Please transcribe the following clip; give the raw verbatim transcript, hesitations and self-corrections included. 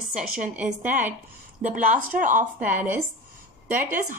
Session is that the plaster of Paris that is.